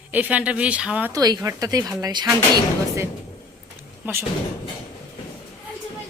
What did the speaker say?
এই ফ্যানটা বেশ হাওয়া তো, এই ঘরটাতেই ভালো লাগে, শান্তি একটু আছে। বসো।